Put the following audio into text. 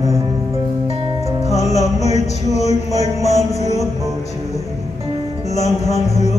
Thà là mây trôi mênh mang giữa bầu trời, lang thang giữa.